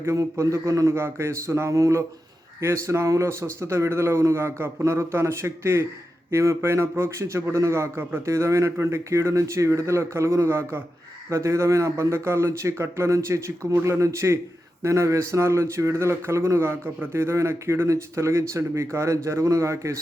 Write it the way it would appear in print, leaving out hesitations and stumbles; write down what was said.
పొందుకొనుగాక యేసునామములో. యేసునామములో స్వస్థత విడుదలగునుగాక. పునరుత్థాన శక్తి ఈమె పైన ప్రోక్షించబడునుగాక. ప్రతి విధమైనటువంటి కీడు నుంచి విడుదల కలుగునుగాక. ప్రతి విధమైన బంధకాల నుంచి, కట్ల నుంచి, చిక్కుముడ్ల నుంచి, నేను వ్యసనాల నుంచి విడుదల కలుగునుగాక. ప్రతి విధమైన కీడు నుంచి తొలగించండి. మీ కార్యం జరుగునుగాక.